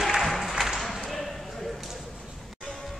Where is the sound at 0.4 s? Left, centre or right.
Centre.